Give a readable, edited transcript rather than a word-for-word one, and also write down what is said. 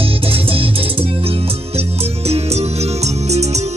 (no speech)